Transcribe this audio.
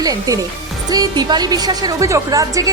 তিনি। স্ত্রী দীপালি বিশ্বাসের অভিযোগ, রাত জেগে।